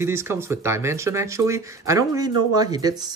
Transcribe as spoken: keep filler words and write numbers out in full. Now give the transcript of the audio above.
These comes with Dimension actually. I don't really know why he did.